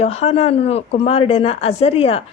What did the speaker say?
యోహానాను కుమారుడైన అజర్యా.